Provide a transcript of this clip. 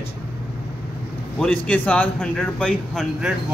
और इसके साथ 100 बाई 100।